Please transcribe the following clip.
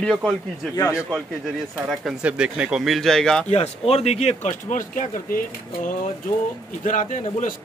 Video call कीजिए, video call के जरिए सारा कंसेप्ट देखने को मिल जाएगा। यस, और देखिए कस्टमर्स क्या करते हैं, जो इधर आते हैं ना, बोले।